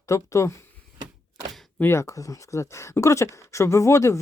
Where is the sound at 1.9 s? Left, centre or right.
Left.